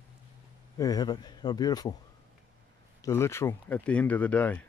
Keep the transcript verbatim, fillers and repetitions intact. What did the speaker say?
There you have it. How beautiful. The literal at the end of the day.